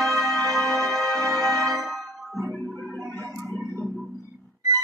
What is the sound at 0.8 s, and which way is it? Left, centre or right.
Music, centre.